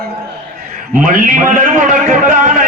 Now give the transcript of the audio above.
மல்லி மலர் உனக்கு.